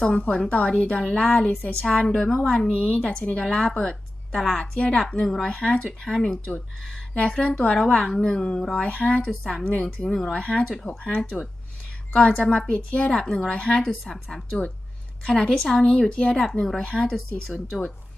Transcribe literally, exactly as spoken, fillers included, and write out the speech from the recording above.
ส่งผลต่อ the dollar recession โดยเมื่อวานนี้ดัชนีดอลลาร์เปิดตลาดที่ระดับ หนึ่งร้อยห้าจุดห้าหนึ่ง จุด และเคลื่อนตัวระหว่าง หนึ่งร้อยห้าจุดสามหนึ่ง ถึง หนึ่งร้อยห้าจุดหกห้า จุด ก่อนจะมาปิดที่ระดับ หนึ่งร้อยห้าจุดสามสาม จุด ขณะที่เช้านี้อยู่ที่ระดับ หนึ่งร้อยห้าจุดสี่ศูนย์ จุด